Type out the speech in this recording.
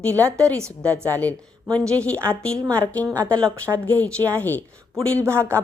दिला तरीसुद्धा चालेल. म्हणजे ही आतील मार्किंग आता लक्षात घ्यायची आहे. पुढील भाग.